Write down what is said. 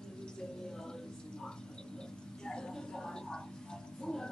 Ja,